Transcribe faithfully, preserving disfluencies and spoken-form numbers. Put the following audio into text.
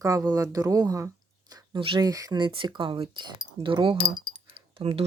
Цікавила дорога, ну, вже їх не цікавить дорога. Там дуже.